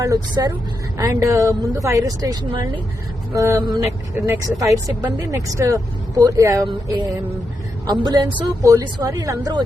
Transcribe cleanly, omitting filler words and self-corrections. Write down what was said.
వాళ్ళు వచ్చేసారు. అండ్ ముందు ఫైర్ స్టేషన్ వాళ్ళని, నెక్స్ట్ ఫైర్ సిబ్బంది, next ambulance, police వారు, వీళ్ళందరూ.